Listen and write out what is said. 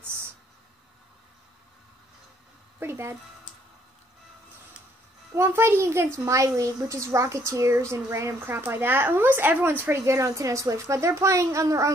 It's pretty bad. Well, I'm fighting against my league, which is Rocketeers and random crap like that. Almost everyone's pretty good on Nintendo Switch, but they're playing on their own.